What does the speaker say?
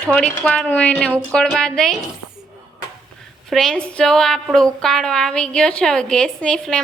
થોડીક વાર હું એને ઉકળવા દઈશ. ફ્રેન્ડ્સ, જો આપણો ઉકાળો આવી ગયો છે. હવે ગેસની ફ્લેમ